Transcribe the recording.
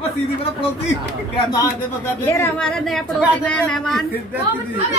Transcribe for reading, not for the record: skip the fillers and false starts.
ये हमारा नया पड़ोसी, नया मेहमान।